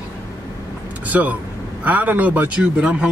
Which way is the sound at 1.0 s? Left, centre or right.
Right.